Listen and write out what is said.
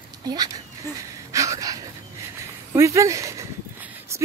Yeah. Oh god. We've been